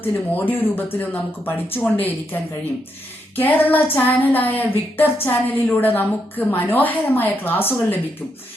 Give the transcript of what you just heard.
Audio രൂപത്തിലും നമുക്ക് പഠിച്ചുകൊണ്ടേയിരിക്കാൻ കഴിയും. കേരള ചാനലായ വിക്ടർ ചാനലിലൂടെ നമുക്ക് മനോഹരമായ ക്ലാസുകൾ ലഭിക്കും.